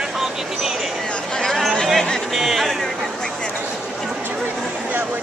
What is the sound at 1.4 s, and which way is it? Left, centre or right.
Chatter, centre.